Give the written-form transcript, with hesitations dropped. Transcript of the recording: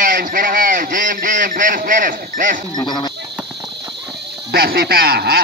Para kay Jim Flores. Dasita.